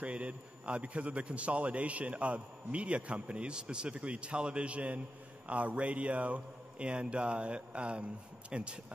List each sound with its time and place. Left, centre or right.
0.0 s a man's voice: right